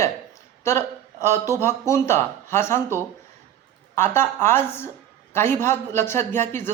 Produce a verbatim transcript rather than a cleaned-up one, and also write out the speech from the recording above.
तर तो भाग कोणता हा सांगतो. आता आज काही भाग लक्षात घ्या की.